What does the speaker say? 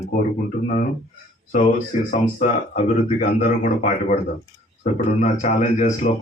కోరుకుంటున్నాను. సో సంస్థ అభివృద్ధికి అందరం కూడా పాటుపడదాం. సో ఇప్పుడున్న ఛాలెంజెస్లో.